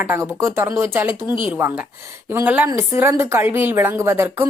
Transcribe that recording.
மாட்டாங்க, புக்கு திறந்து வச்சாலே தூங்கிடுவாங்க. இவங்கெல்லாம் சிறந்து கல்வியில் விளங்குவதற்கும்.